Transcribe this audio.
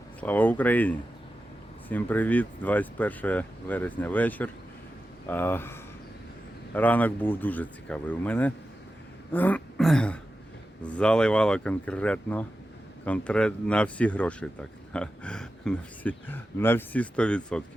Слава Україні! Всім привіт! 21 вересня, вечір. Ранок був дуже цікавий у мене. Заливало конкретно, на всі гроші, так. На всі 100%.